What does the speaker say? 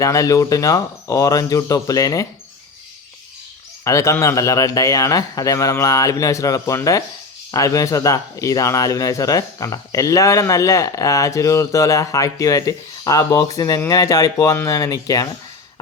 ഇതാണ് lutino orange top line. അത് കണ്ണ് കണ്ടല്ലോ, റെഡ് I ആണ്. അതേമാതിരി നമ്മൾ ആൽബിനോസർ കിടപ്പുണ്ട്. ആൽബിനോസർ ഇതാണ് ആൽബിനോസർ. കണ്ട എല്ലാവരും നല്ല ചുരുത്ത് പോലെ ആക്റ്റീവായിട്ട് ആ ബോക്സിൽ നിന്ന് എങ്ങനെ ചാടിപ്പോകാമെന്ന് തന്നെ നിൽക്കുകയാണ്.